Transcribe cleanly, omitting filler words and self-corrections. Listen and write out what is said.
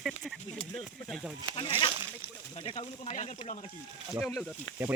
त्यापुढे.